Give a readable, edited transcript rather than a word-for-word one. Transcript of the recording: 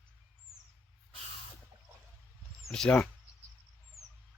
அடிச்சா?